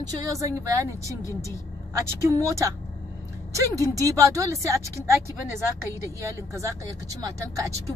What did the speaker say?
Ce yau zan yi bayanin cin gindi a cikin mota. Cin gindi ba dole sai a cikin ɗaki ba ne za ka yi da iyalinka, za ka iya ka ci matanka a cikin.